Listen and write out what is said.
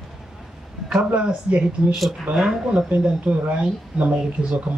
Kabla sijahitimisha hotuba yangu, napenda nitoe rai na maelekezo kama.